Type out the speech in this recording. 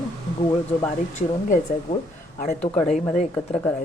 गूळ जो बारीक चिरून घ्यायचा आहे गूळ आणि तो कढईमध्ये एकत्र करायचा.